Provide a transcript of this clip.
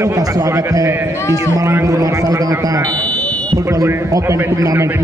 का स्वागत है इस मारांगबुरु मार्शल गांवता football open tournament.